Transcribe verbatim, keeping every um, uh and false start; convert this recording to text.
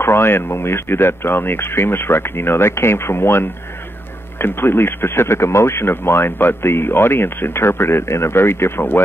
Crying, when we used to do that on the Extremist record, you know, that came from one completely specific emotion of mine, but the audience interpreted it in a very different way.